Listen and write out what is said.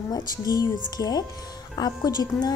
चम्मच घी यूज़ किया है। आपको जितना